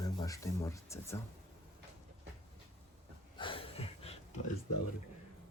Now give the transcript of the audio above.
Masz w tej mordce, co? To jest dobre.